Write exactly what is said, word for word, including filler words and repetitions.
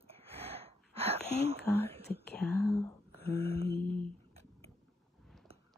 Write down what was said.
Paint got to Calgary.